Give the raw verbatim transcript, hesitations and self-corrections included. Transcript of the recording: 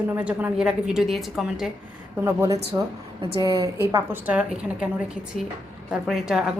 রুমে যখন আমি এর আগে ভিডিও দিয়েছি, কমেন্টে তোমরা বলেছো যে এই পাপোশটা এখানে কেন রেখেছি, তারপরে এটা আগুন।